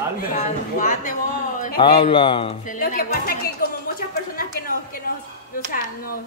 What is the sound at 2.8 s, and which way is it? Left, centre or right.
Speech, left.